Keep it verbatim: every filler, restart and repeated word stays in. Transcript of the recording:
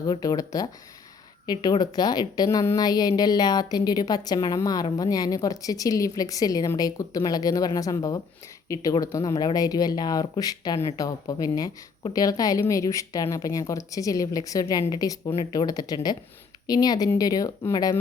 ഇട്ട് കൊടുക്കുക ഇട്ട് കൊടുക്കുക. ഇട്ട് നന്നായി അതിന്റെ എല്ലാത്തിന്റെ ഒരു പച്ചമണം മാറുമ്പോൾ ഞാൻ കുറച്ച് ചില്ലി ഫ്ലെക്സ് ഇല്ലേ, നമ്മുടെ ഈ കുത്തുമുളക് എന്ന് പറയുന്ന സംഭവം ഇട്ട് കൊടുത്തു. നമ്മുടെ അവിടെ എരിവ് എല്ലാവർക്കും ഇഷ്ടമാണ് കേട്ടോ. അപ്പോൾ പിന്നെ കുട്ടികൾക്കായാലും എരിവ് ഇഷ്ടമാണ്. അപ്പോൾ ഞാൻ കുറച്ച് ചില്ലി ഫ്ലെക്സ് ഒരു രണ്ട് ടീസ്പൂൺ ഇട്ട് കൊടുത്തിട്ടുണ്ട്. ഇനി അതിന്റെ ഒരു നമ്മുടെ.